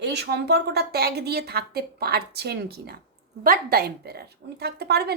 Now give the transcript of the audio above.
এই সম্পর্কটা ত্যাগ দিয়ে থাকতে পারছেন কি না। But the emperor, উনি থাকতে পারবেন।